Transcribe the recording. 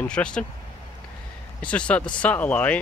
Interesting. It's just that the satellite